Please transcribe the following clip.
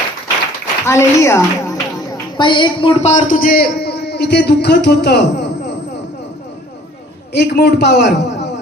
Hallelujah. बाई, एक मूठ पावर तुझे इथे दुखत होत, एक मूठ पावर.